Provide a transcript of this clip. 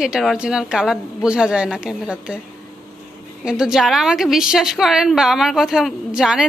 এটার original colour বোঝা যায় না ক্যামেরাতে, কিন্তু যারা আমাকে বিশ্বাস করেন বা আমার কথা জানেন।